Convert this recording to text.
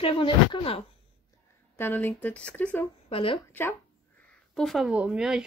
Inscrevam nesse canal. Tá no link da descrição. Valeu, tchau. Por favor, me ajude.